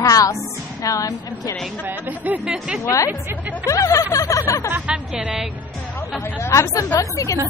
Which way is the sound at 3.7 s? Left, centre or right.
Left.